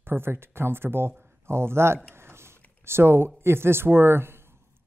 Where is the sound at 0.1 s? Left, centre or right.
Right.